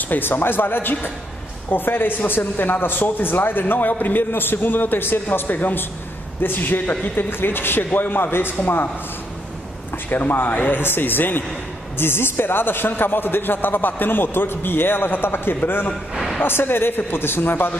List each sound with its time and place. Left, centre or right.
0.1 s speech: left
7.2 s speech: left
10.0 s speech: left
10.8 s speech: left
12.0 s speech: left